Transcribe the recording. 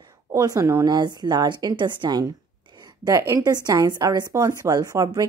also known as large intestine. The intestines are responsible for breaking